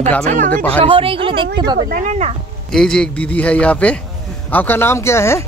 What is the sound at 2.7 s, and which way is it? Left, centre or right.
Speech, centre.